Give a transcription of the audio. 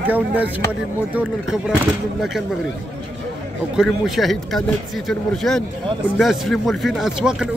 والناس مالي المدن الكبرى في المملكة المغربية، وكل مشاهد قناة زيتون مرجان والناس اللي مولفين أسواق.